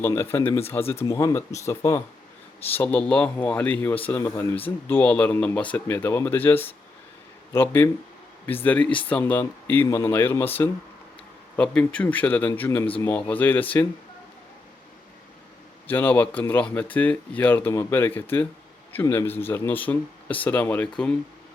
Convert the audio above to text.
Olan Efendimiz Hazreti Muhammed Mustafa sallallahu aleyhi ve sellem Efendimizin dualarından bahsetmeye devam edeceğiz. Rabbim bizleri İslam'dan, imandan ayırmasın. Rabbim tüm şeylerden cümlemizi muhafaza eylesin. Cenab-ı Hakk'ın rahmeti, yardımı, bereketi cümlemizin üzerine olsun. Esselamu Aleyküm.